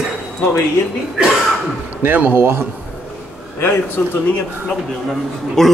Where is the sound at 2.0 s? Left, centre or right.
Right.